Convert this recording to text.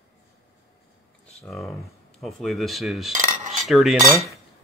So hopefully this is sturdy enough.